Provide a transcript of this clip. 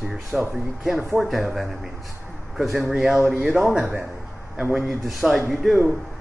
To yourself that you can't afford to have enemies, because in reality you don't have any. And when you decide you do,